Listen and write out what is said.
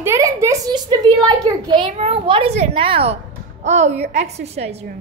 Didn't this used to be like your game room? What is it now? Oh, your exercise room.